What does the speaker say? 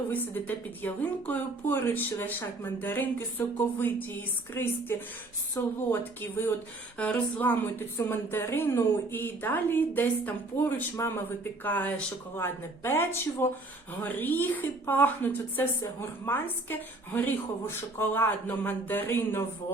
Ви сидите під ялинкою, поруч лежать мандаринки соковиті, іскристі, солодкі. Ви от розламуєте цю мандарину, і далі десь там поруч мама випікає шоколадне печиво, горіхи пахнуть. Оце все гурманське, горіхово-шоколадно-мандариново.